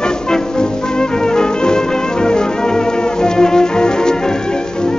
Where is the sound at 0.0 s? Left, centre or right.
Left.